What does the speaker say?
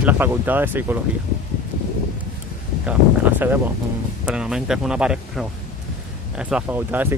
La Facultad de Psicología. Claro, apenas se ve, pues, plenamente es una pared, pero es la Facultad de